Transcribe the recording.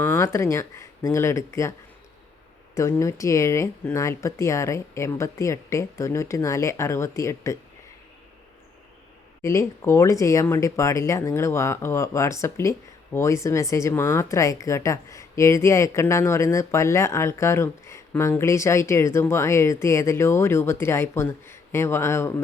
മാത്രം നിങ്ങളെടുക്കുക. 9746889468. ഇതിൽ കോള് ചെയ്യാൻ വേണ്ടി പാടില്ല. നിങ്ങൾ വാട്സപ്പിൽ വോയിസ് മെസ്സേജ് മാത്രം അയക്കുക കേട്ടോ. എഴുതി അയക്കണ്ടെന്ന് പറയുന്നത് പല ആൾക്കാരും മംഗ്ലീഷായിട്ട് എഴുതുമ്പോൾ ആ എഴുത്ത് ഏതെല്ലോ രൂപത്തിലായിപ്പോന്ന്.